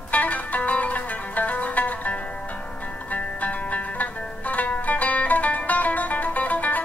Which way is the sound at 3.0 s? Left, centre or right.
Left.